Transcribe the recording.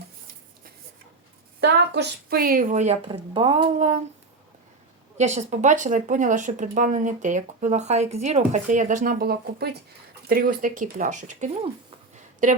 Також пиво я придбала. Я зараз побачила і поняла, що придбала не те. Я купила Hike Zero, хоча я должна була купити три ось такі пляшечки. Ну, треба.